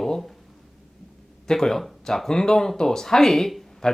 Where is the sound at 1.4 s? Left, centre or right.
Centre.